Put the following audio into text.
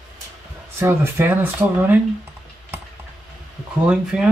See how the fan is still running? The cooling fan?